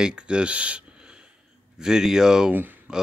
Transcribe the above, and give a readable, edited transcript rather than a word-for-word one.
Make this video.